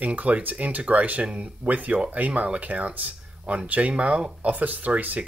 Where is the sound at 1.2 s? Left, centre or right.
Right.